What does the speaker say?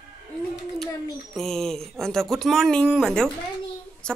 ए, अन्त good morning भनिदेऊ।